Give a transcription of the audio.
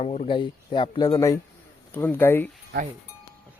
समोर गाई, ते आपल्याला नाही, पण गाई आहे.